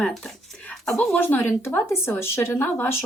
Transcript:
Або можна орієнтуватися, ось ширина вашого.